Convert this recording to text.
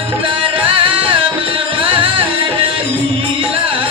Ram.